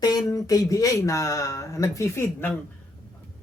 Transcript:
10 kVA na nagfi-feed ng